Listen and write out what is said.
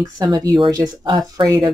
Some of you are just afraid of